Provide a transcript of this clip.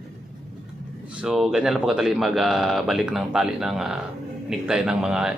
So ganyan lang po kadali magbalik ng tali ng necktie ng mga